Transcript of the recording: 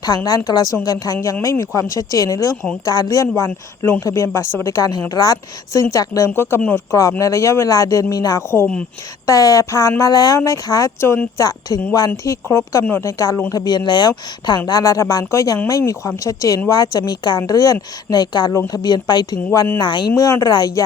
ทางด้านกระทรวงการคลังยังไม่มีความชัดเจนในเรื่องของการเลื่อนวันลงทะเบียนบัตรสวัสดิการแห่งรัฐ ซึ่งจากเดิมก็กำหนดกรอบในระยะเวลาเดือนมีนาคม แต่ผ่านมาแล้วนะคะจนจะถึงวันที่ครบกำหนดในการลงทะเบียนแล้ว ทางด้านรัฐบาลก็ยังไม่มีความชัดเจนว่าจะมีการเลื่อนในการลงทะเบียนไปถึงวันไหนเมื่อไหร่